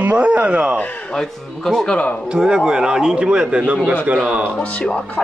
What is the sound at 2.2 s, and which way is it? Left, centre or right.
Speech, centre.